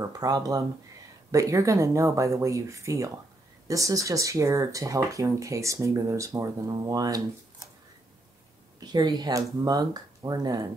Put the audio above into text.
Problem, but you're going to know by the way you feel. This is just here to help you in case maybe there's more than one. Here you have monk or nun.